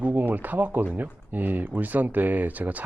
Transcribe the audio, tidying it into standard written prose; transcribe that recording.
90을 타봤거든요. 이 울산 때 제가